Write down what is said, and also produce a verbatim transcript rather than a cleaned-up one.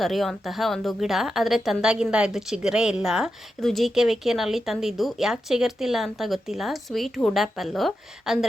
ಕರೆಯುವಂತಹ ಒಂದು ಗಿಡ. ಆದರೆ ತಂದಾಗಿಂದ ಇದು ಚಿಗುರೇ ಇಲ್ಲ. ಇದು G K V ಕೆನಲ್ಲಿ ತಂದಿದ್ದು, ಯಾಕೆ ಚಿಗುರ್ತಿಲ್ಲ ಅಂತ ಗೊತ್ತಿಲ್ಲ. Sweet wood apple ಅಂದರೆ.